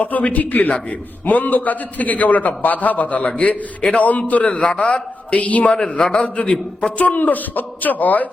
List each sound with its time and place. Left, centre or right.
0.0 s a man's voice: left
4.4 s a man's voice: left
5.3 s a man's voice: left
5.7 s a man's voice: centre
6.1 s a man's voice: left